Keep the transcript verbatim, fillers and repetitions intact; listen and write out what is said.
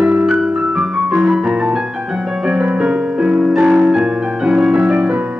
(no speech)